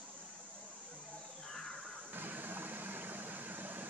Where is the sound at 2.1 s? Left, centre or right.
Right.